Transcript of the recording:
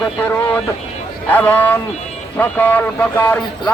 গতিরোধ এবং সকল প্রকার ইসলাম।